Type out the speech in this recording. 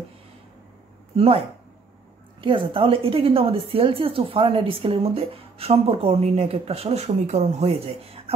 9, ঠিক আছে। তাহলে এটা কিন্তু আমাদের সেলসিয়াস ও ফারেনহাইট স্কেলের মধ্যে সম্পর্ক নির্ণায়ক একটা আসলে সমীকরণ হয়ে যায়।